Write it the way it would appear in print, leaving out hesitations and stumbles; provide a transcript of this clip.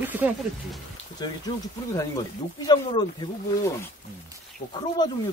그렇지, 그냥 뿌렸지. 그렇죠. 이렇게 쭉쭉 뿌리고 다닌 거지. 녹비작물은 대부분 뭐 크로바 종류.